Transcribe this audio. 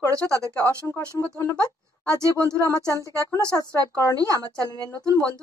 করেছো তাদেরকে অসংখ্য অসংখ্য ধন্যবাদ। আর যে বন্ধুরা আমার চ্যানেলটিকে এখনো সাবস্ক্রাইব করনি, আমার চ্যানেলের নতুন বন্ধু,